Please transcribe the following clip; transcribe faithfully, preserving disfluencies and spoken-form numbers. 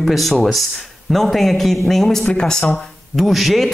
Pessoas. Não tem aqui nenhuma explicação do jeito.